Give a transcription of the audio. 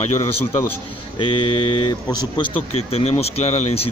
Mayores resultados. Por supuesto que tenemos clara la incidencia.